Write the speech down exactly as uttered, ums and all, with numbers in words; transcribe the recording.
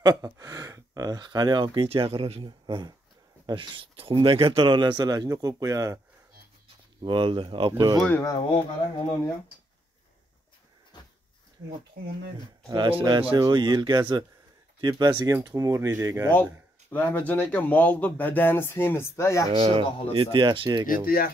Qani, olib keling, yaqinroq shuni. Ha. Shu tuxumdan kattaroq narsalar shuni qo'yib qo'y. Bo'ldi, olib qo'yavering. Bo'y, mana bu qarang, uni ham. Tuxum o'rnaydi. Ha, shu shu u yelkasi tepasiga ham tuxum o'rnaydi ekan. Mol, Rahmatjon aka, molni badani semizda, yaxshi, xudo xohlasa. Eti yaxshi ekan. Eti yaxshi.